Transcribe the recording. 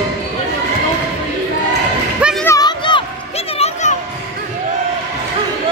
Pressure the arms up! Get the arms up!